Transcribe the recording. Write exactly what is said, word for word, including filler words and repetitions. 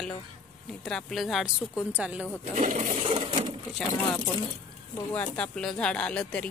आलं, नाहीतर आपलं झाड सुकून चाललं होतं. त्याच्यामुळं आपण बघू आता आपलं झाड आलं तरी.